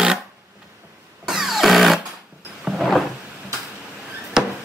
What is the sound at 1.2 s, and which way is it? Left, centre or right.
Music, centre.